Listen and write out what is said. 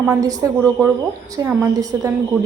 হামানদিস্তায় গুঁড়ো করব, সেই হামানদিস্তাতে আমি গুঁড়িয়ে।